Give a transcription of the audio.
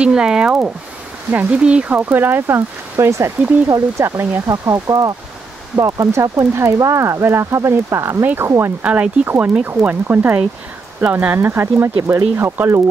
ริงแล้ว อย่างที่พี่เขาเคยเล่าให้ฟังบริษัทที่พี่เขารู้จักอะไรเงี้ยค่ะเขาก็ บอกกำชับคนไทยว่าเวลาเข้าไปในป่าไม่ควรอะไรที่ควรไม่ควรคนไทยเหล่านั้นนะคะ ที่มาเก็บเบอร์รี่เขาก็รู้